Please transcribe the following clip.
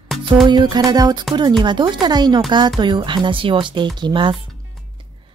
そういう体を作るにはどうしたらいいのかという話をしていきます。